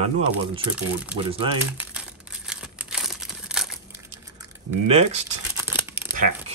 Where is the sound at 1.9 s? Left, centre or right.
Centre.